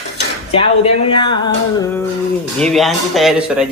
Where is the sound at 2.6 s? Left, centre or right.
Centre.